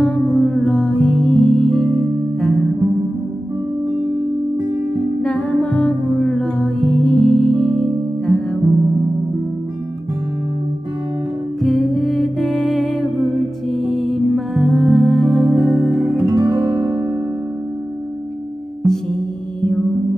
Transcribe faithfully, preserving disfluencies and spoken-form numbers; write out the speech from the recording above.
머물러 있다오. 나 머물러 있다오. 그대 울지 마. 시오.